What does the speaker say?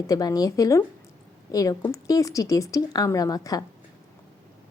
বানিয়ে ফেলুন এরকম টেস্টি টেস্টি আমড়া মাখা।